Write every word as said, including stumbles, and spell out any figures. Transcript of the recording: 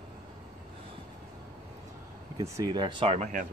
You can see there. Sorry, my hands